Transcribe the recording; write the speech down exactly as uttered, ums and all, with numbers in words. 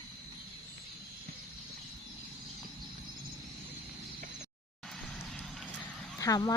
ถามว่า